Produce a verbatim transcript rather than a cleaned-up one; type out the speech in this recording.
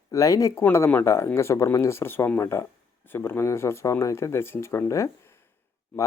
Line ఎక్కువ ఉండదన్నమాట. ఇంకా సుబ్రహ్మణ్యేశ్వర స్వామి అన్నమాట. సుబ్రహ్మణ్యేశ్వర స్వామిని అయితే దర్శించుకోండి.